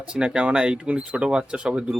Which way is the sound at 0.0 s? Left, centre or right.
Centre.